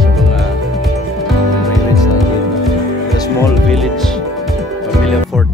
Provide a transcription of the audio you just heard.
Sa mga nagre-reside dito. The small village of Villafort.